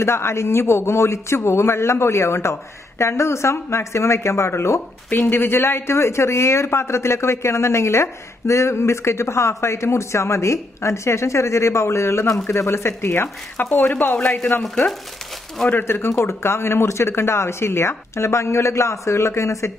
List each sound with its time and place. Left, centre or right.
0.0 s speech: left
15.8 s speech: left